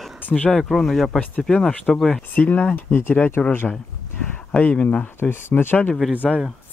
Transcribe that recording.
Снижаю крону я постепенно, чтобы сильно не терять урожай. А именно, то есть вначале вырезаю.